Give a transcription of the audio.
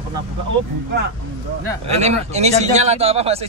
Pernah buka. Oh, buka. Ini sinyal atau apa, Mas?